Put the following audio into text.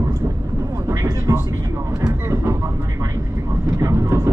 もう降り口は右側です。3番乗り場に着きます。開くドア。